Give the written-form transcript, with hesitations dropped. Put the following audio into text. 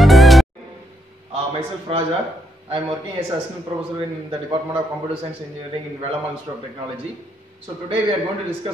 Myself Raja, I am working as assistant professor in the Department of Computer Science Engineering in Velammal Institute of Technology. So today we are going to discuss